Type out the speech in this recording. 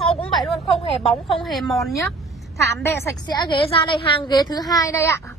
Sau cũng vậy luôn, không hề bóng, không hề mòn nhá. Thảm bệ sạch sẽ, ghế ra đây, hàng ghế thứ hai đây ạ.